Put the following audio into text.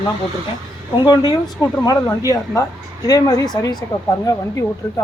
தான் போட்டிருக்கேன். உங்கள் வண்டியும் ஸ்கூட்டர் மாடல் வண்டியாக இருந்தால் இதே மாதிரி சர்வீஸ் செக்கப் பாருங்கள். வண்டி ஓட்டுறதுக்கு.